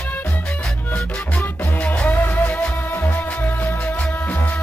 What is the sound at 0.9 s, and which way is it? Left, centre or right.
Music, left.